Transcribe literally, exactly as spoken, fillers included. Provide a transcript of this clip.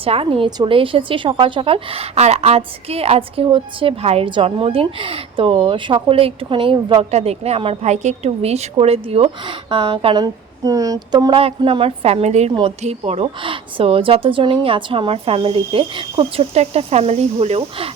চা নিয়ে চলে এসেছি সকাল সকাল। আর আজকে আজকে হচ্ছে ভাইয়ের জন্মদিন, তো সকলে একটুখানি ব্লগটা দেখলে আমার ভাইকে একটু উইশ করে দিও, কারণ তোমরা এখন আমার ফ্যামিলির মধ্যেই পড়ো। সো যতজনই আছো আমার ফ্যামিলিতে, খুব ছোট্ট একটা ফ্যামিলি হলেও।